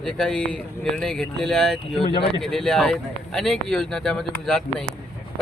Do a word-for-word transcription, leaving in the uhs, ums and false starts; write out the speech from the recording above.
जे काही निर्णय घेतलेले आहेत, योजना केलेल्या आहेत, अनेक योजना, त्यामध्ये मी जात नाही.